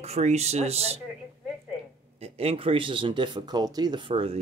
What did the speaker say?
Increases in difficulty the further